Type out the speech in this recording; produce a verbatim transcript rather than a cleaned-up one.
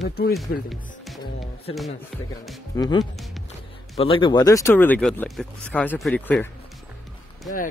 The tourist buildings, uh, settlements. Mm-hmm. But like the weather's still really good. Like the skies are pretty clear. Yeah.